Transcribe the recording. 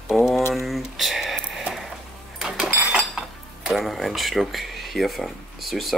Und dann noch einen Schluck hiervon. Süß.